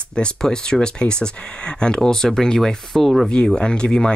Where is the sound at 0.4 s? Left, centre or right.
Centre.